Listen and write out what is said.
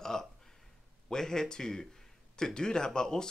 Up. We're here to do that, but also.